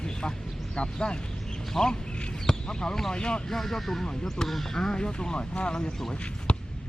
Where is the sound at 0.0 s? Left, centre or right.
Centre.